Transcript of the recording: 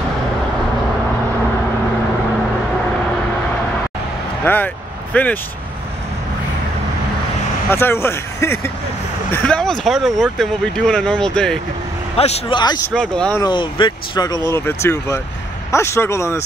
All right, finished. I'll tell you what, that was harder work than what we do on a normal day. I struggled. I don't know, Vic struggled a little bit too, but I struggled on this.